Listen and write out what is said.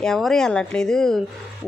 ఎవరు వెళ్ళట్లేదు.